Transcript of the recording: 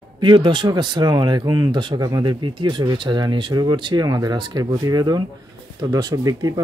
প্রিয় দর্শক, আসসালামু আলাইকুম। দর্শক, আপনাদের প্রীতি ও শুভেচ্ছা জানিয়ে শুরু করছি আমাদের আজকের প্রতিবেদন। তো দর্শক, দেখতেই